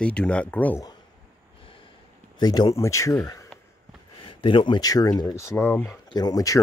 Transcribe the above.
They do not grow. They don't mature. They don't mature in their Islam. They don't mature.